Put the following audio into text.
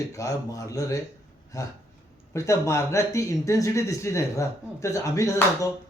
काय मारलं रे, हा, पण त्या मारण्यात ती इंटेन्सिटी दिसली नाही ना. तर आम्ही कसं सांगतो.